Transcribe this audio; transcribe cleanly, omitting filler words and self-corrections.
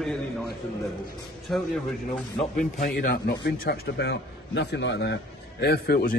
Really nice and level. Totally original, not been painted up, not been touched about, nothing like that. Air filters.